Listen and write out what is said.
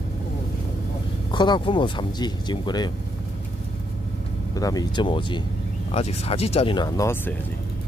크다 크면 3지 지금 그래요. 그 다음에 2.5지. 아직 4지짜리는 안 나왔어요. 아직.